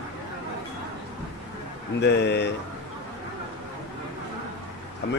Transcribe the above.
இந்த தமிழ்.